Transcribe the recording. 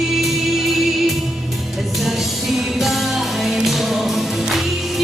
Заспіваймо.